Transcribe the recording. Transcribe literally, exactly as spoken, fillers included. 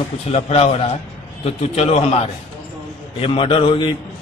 कुछ लफड़ा हो रहा है तो तू चलो हमारे, ये मर्डर हो गई।